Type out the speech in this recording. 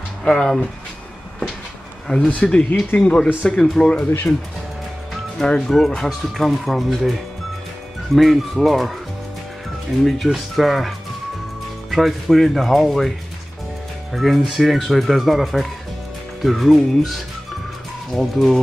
As you see, the heating for the second floor addition has to come from the main floor, and we just try to put it in the hallway against the ceiling so it does not affect the rooms, although.